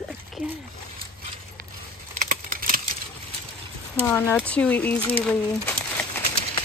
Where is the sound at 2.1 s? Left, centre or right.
Right.